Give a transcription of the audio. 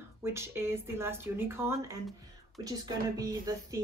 which is The Last Unicorn, and which is going to be the theme.